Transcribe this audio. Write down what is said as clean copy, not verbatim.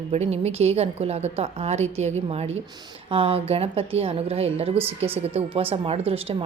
ಬಿಡಿ, ನಿಮಗೆ ಹೇಗೆ ಅನುಕೂಲ ಆಗುತ್ತೋ ಆ ರೀತಿಯಾಗಿ ಮಾಡಿ. ಗಣಪತಿಯ ಅನುಗ್ರಹ ಎಲ್ಲರಿಗೂ ಸಿಕ್ಕೇ ಸಿಗುತ್ತೆ. ಉಪವಾಸ ಮಾಡಿದ್ರು ಅಷ್ಟೇ.